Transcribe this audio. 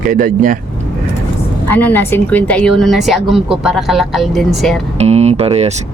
Kaedad niya? Ano na, 51 na si agom ko, parakalakal din, sir. Parehas.